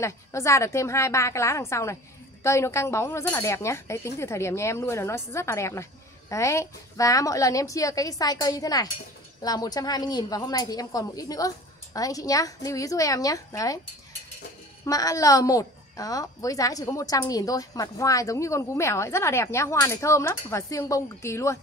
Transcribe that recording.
Này, nó ra được thêm 2-3 cái lá đằng sau này. Cây nó căng bóng, nó rất là đẹp nhá. Đấy, tính từ thời điểm nhà em nuôi là nó rất là đẹp này. Đấy, và mọi lần em chia cái size cây như thế này là 120.000 và hôm nay thì em còn một ít nữa. Đấy anh chị nhá, lưu ý giúp em nhá. Đấy. Mã L1 đó, với giá chỉ có 100.000 thôi. Mặt hoa giống như con cú mèo ấy, rất là đẹp nhá. Hoa này thơm lắm và siêng bông cực kỳ luôn.